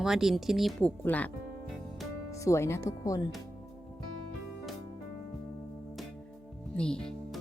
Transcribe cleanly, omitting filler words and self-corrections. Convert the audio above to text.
ว่าดินที่นี่ปลูกกุหลาบ สวยนะทุกคน นี่